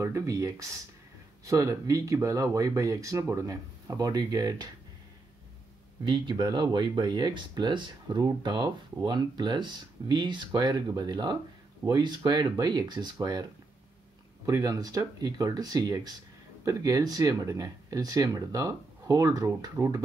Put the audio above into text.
To vx. So இதில் விக்கு பதிலாக ஒய் பை எக்ஸ்னு போடுங்க. About you get? விக்கு பதிலாக y by x plus root of one plus v ஸ்கொயருக்கு பதிலாக y squared by x square. புரியுது அந்த step? Equal to cx. இப்போ இதுக்கு எல்சிஎம் எடுங்க. எல்சிஎம் எடுத்தால் ஹோல் ரூட், ரூட்டுக்கு.